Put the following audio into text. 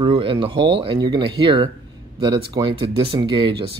Screw in the hole, and you're going to hear that it's going to disengage as